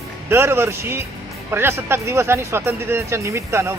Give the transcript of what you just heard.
दरवर्षी प्रजासत्ताक दिवस आणि स्वातंत्र्य दिनाच्या निमित्तानं.